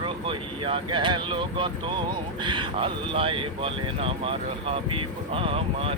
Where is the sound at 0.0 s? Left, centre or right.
Right.